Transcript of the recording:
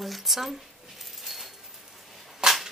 Кольца.